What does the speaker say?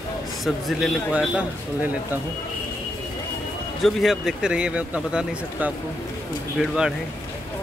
सब्जी लेने को आया था तो ले लेता हूँ। जो भी है आप देखते रहिए, मैं उतना बता नहीं सकता आपको क्योंकि भीड़ भाड़ है।